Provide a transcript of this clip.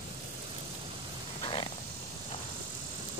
(no speech)